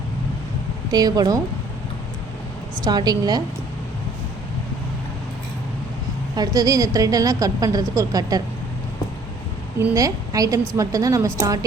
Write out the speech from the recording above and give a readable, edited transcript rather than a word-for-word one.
தேவைப்படும் ஸ்டார்டிங்கில். அடுத்தது இந்த த்ரெட்டெல்லாம் கட் பண்ணுறதுக்கு ஒரு கட்டர். இந்த ஐட்டம்ஸ் மட்டும்தான் நம்ம ஸ்டார்டிங்.